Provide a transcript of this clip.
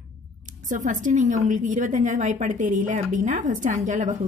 So first நீங்கள் உங்களுக்கு 25வது வாய்ப்பாடு தெரியல அப்படின்னா ஃபஸ்ட்டு 5ஆல் வகு.